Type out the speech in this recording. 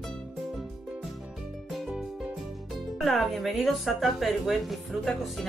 Hola, bienvenidos a Tupperware Disfruta Cocinando.